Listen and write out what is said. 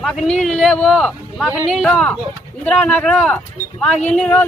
మాకు నీళ్లు లేవు, మాకు నీళ్లు ఇందిరానగర్ మాకు ఎన్ని రోజులు.